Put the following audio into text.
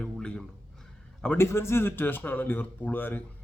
പുള്ളിക്കുണ്ടോ? അപ്പോൾ ഡിഫെൻസീവ് സിറ്റുവേഷനാണ് ലിവർപൂളുകാർ.